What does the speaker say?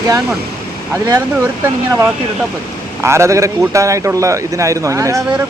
ഗ്യാങ്ങുണ്ട്, അതിലേതെങ്കിലും ഒരുത്തൻ ഇങ്ങനെ വളർത്തിയെടുത്താൽ പറ്റും. ആരാധകരെ കൂട്ടാനായിട്ടുള്ള ഇതിനായിരുന്നോ ഇങ്ങനെ? ആരാധകരെ.